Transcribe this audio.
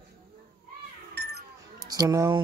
So now.